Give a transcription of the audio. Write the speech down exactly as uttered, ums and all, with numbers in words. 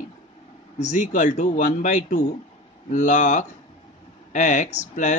Is equal to one by two log x plus.